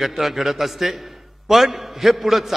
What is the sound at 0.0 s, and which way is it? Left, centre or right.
A man's voice, centre.